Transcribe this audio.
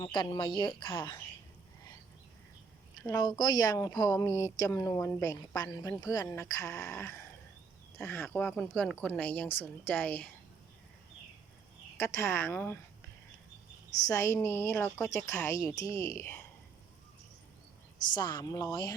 กันมาเยอะค่ะ เราก็ยังพอมีจำนวนแบ่งปันเพื่อนๆนะคะ ถ้าหากว่าเพื่อนๆคนไหนยังสนใจ กระถางไซส์นี้เราก็จะขายอยู่ที่ 300